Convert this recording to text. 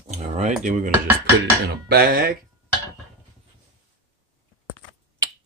All right, then we're going to just put it in a bag.